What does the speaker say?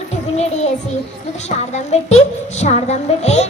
Tiffin ready చేసి మీకు శారదం పెట్టి.